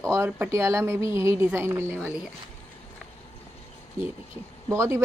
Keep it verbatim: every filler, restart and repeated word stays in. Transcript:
और पटियाला में भी यही डिज़ाइन मिलने वाली है। ये देखिए, बहुत ही।